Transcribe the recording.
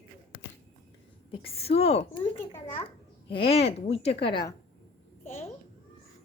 দেখছো? 2 টাকা দাও। হ্যাঁ, 2 টাকারা।